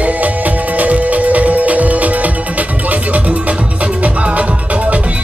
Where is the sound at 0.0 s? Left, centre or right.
Right.